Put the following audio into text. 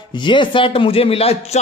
ये सेट मुझे मिला है।